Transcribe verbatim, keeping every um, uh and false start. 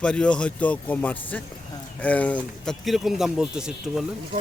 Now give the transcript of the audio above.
ব্যাপারীও হয়তো কম আসছে। আহ, তা কীরকম দাম বলতেছে একটু বলেন।